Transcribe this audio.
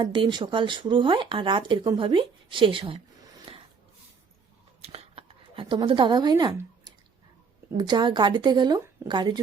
দিন সকাল শুরু হয় আর রাত এরকমভাবেই শেষ হয়। আর তোমাদের দাদা ভাই না যা গাড়িতে গেল, গাড়ি।